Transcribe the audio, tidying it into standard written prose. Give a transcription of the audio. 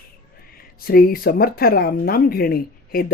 श्री समर्थ रामनाम घेणे हे.